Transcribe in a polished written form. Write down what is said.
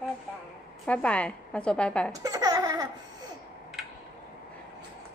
拜拜。拜拜，他说拜拜。